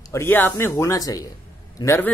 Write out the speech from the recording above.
और ये आप में होना चाहिए। नर्वस।